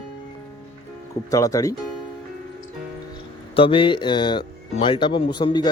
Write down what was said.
খুব তাড়াতাড়ি। তবে মালটা বা মুসাম্বি।